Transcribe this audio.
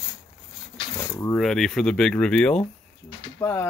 Ready for the big reveal? Just about.